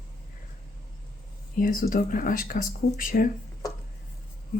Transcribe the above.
Jezu, dobra, Aśka, skup się.